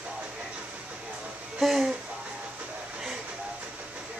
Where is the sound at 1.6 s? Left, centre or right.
Centre.